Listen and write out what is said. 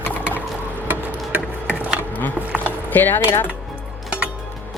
เทแล้วครับเทแล้วครับ